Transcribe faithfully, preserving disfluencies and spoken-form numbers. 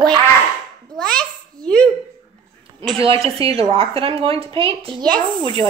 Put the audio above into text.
Bless you. Would you like to see the rock that I'm going to paint? Yes. Would you like